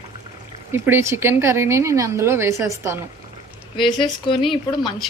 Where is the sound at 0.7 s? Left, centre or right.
Centre.